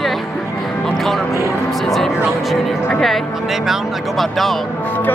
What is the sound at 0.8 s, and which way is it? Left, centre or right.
Music, centre.